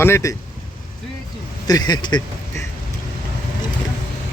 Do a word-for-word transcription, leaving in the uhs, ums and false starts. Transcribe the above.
One eighty three eighty.